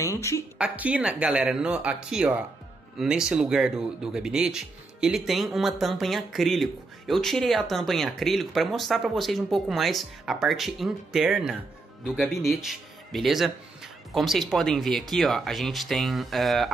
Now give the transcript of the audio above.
Aqui, galera, aqui, ó, nesse lugar do gabinete, ele tem uma tampa em acrílico. Eu tirei a tampa em acrílico para mostrar para vocês um pouco mais a parte interna do gabinete, beleza? Como vocês podem ver aqui, ó, a gente tem